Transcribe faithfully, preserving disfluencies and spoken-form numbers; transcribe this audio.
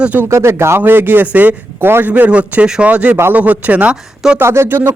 চুলকাতে গা হয়ে গিয়েছে, কষ বের হচ্ছে, সহজে ভালো হচ্ছে না, তো তাদের জন্য।